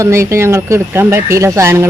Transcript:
വന്നേക്ക് ഞങ്ങൾക്ക് എടുക്കാൻ പറ്റിയില്ല സാധനങ്ങൾ.